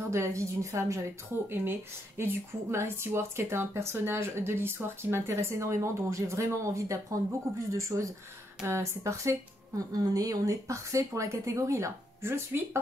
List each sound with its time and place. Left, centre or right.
0.1 s speech: right
1.5 s speech: right
9.9 s speech: right